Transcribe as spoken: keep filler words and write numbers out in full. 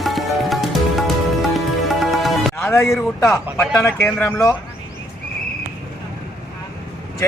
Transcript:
యాదగిరిగుట్ట పట్టణ కేంద్రంలో.